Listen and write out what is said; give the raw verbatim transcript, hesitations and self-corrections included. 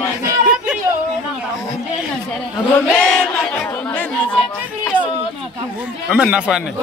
Ame nafa ne.